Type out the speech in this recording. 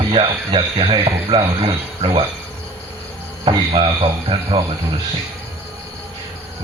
อยากจะให้ผมเล่าเรื่องประวัติ ที่มาของท่านพ่อมัทุรสิงห์